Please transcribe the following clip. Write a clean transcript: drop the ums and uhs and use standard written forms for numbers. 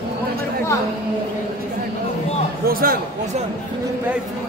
Gonzalo, Gonzalo, fica em pé e filma.